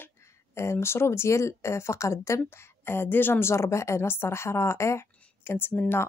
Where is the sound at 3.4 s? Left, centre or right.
Left.